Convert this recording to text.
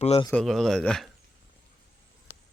आपलं सगळं काय काय.